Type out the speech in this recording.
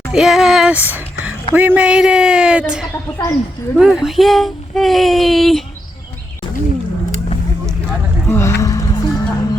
Yes! We made it! Woo, yay! Wow.